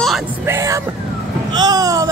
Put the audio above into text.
On, spam! Oh,